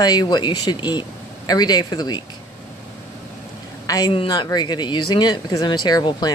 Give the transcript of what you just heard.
Tell you what you should eat every day for the week. I'm not very good at using it because I'm a terrible planner.